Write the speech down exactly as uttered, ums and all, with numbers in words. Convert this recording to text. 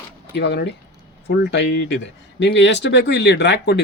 ಇವಾಗ ನೋಡಿ, full tight ಇದೆ. ನಿಮಗೆ ಎಷ್ಟು ಬೇಕು ಇಲ್ಲಿ ಡ್ರ್ಯಾಗ್ ಕೊಟ್ಟಿದ್ದಾರೆ.